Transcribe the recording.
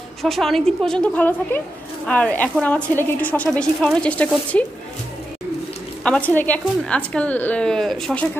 শশা অনেকদিন পর্যন্ত ভালো থাকে। আর এখন আমার ছেলেকে একটু শশা বেশি খাওয়ানোর চেষ্টা করছি। আমার ছেলেকে এখন আজকাল শশা।